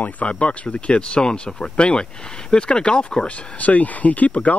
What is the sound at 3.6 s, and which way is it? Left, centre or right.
Speech, left.